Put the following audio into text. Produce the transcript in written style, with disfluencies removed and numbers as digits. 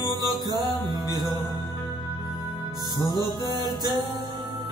Lo cambierò solo per te.